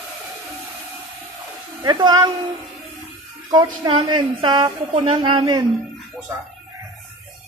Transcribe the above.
Ito ang coach namin sa kupunan namin.